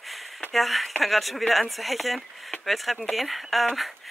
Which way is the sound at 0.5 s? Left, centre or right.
Centre.